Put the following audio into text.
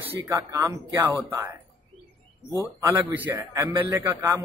का काम क्या होता है वो अलग विषय है। एमएलए का काम।